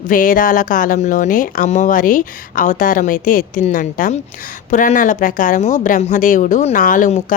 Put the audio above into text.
వేదాల కాలంలోనే అమ్మవారి అవతారం అయితే ఎత్తిందంట. పురాణాల ప్రకారము బ్రహ్మదేవుడు 4 ముఖాలు.